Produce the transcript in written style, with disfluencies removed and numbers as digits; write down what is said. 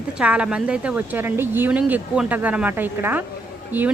చాలా మంది అయితే వచ్చారండి. ఈవినింగ్ ఎక్కువ ఉంటుంది అనమాట ఇక్కడ. ఈవినింగ్.